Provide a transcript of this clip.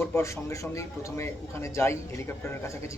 পর সঙ্গে সঙ্গেই প্রথমে ওখানে যাই, হেলিকপ্টারের কাছাকাছি।